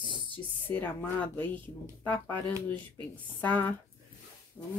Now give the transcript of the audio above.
Este ser amado aí que não tá parando de pensar. Vamos.